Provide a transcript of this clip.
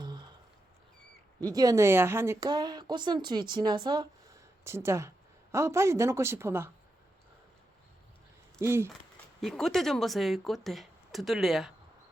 이겨내야 하니까 꽃샘추위 지나서 진짜 아 빨리 내놓고 싶어 막. 이 꽃대 좀 보세요. 이 꽃대 두들레야.